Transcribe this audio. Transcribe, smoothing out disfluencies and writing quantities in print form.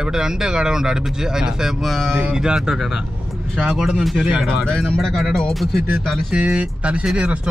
ഇവിടെ രണ്ട് കടകളുണ്ട് അടുപ്പിച്ച്. അതിന്റെ ഇതാട്ടോ കട, ഷാഗോഡ് എന്നൊരു ചെറിയ കട. അതായത് നമ്മുടെ കടയുടെ ഓപ്പോസിറ്റ് തലശ്ശേരി.